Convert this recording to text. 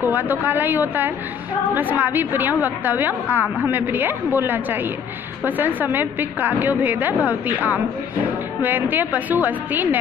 कौवा तो काला ही होता है। अस्माभिः प्रियं वक्तव्यम आम, हमें प्रिय बोलना चाहिए। वसंत समय पिक काक्यो भेद भवति आम। वैन्त्य पशु अस्ति।